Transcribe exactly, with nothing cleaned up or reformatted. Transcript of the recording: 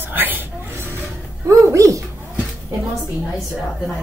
Sorry. Woo-wee. It must be nicer out than I